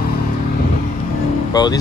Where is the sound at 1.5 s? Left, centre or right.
Centre.